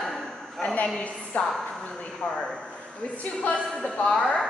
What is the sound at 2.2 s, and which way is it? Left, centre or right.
Speech, centre.